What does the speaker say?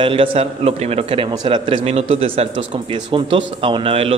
Adelgazar, lo primero que haremos será 3 minutos de saltos con pies juntos a una velocidad.